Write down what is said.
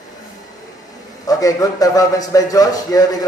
Okay, good performance by Josh. Here we go.